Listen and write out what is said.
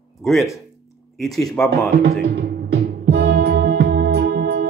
Great. He teach Bob Marley everything.